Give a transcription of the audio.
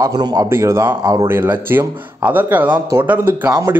ஆகணும் அப்படிங்கிறது தான் அவருடைய லட்சியம். அதற்காக தான் தொடர்ந்து காமெடி.